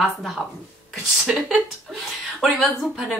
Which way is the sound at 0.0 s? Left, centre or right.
Centre.